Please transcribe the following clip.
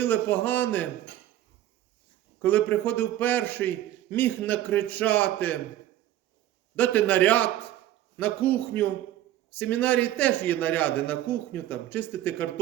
Погане, коли приходив перший, міг накричати, дати наряд на кухню. В семінарії теж є наряди на кухню, там, чистити картоплю.